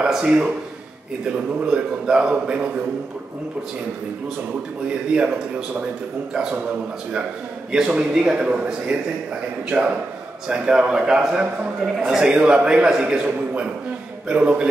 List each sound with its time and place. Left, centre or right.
0.0 s a man's voice: centre
7.7 s a man's voice: centre
12.3 s a man's voice: centre